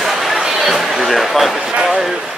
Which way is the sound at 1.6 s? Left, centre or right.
Right.